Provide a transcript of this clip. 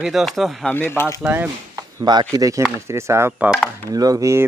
अभी दोस्तों हम भी बांस लाए, बाकी देखिए मिस्त्री साहब पापा इन लोग भी।